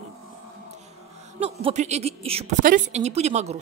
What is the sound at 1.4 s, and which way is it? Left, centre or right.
A woman's voice, right.